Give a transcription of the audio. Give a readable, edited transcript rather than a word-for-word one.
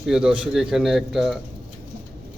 প্রিয় দর্শক, এখানে একটা।